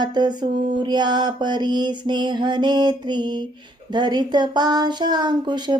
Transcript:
सूर्यापरी स्नेहनेत्री धरित पाशांकुश.